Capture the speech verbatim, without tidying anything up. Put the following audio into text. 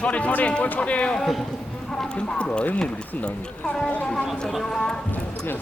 처리 처리 골 처리해요. 템포를 아예 모르겠어, 나는. 그냥.